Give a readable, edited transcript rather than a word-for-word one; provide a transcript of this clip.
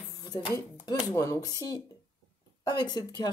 Vous avez besoin. Donc si avec cette carte,